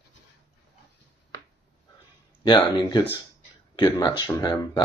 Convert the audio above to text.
Yeah, I mean, good match from him.